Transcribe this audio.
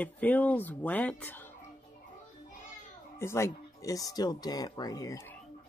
It feels wet. It's like it's still damp right here.